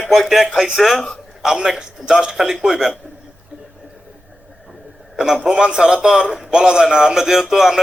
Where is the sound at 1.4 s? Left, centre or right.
Centre.